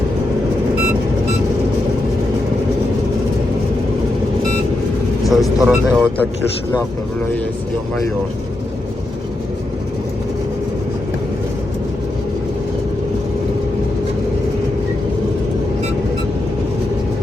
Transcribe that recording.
З цієї сторони отакі шляпи, бля, є, йо-майо.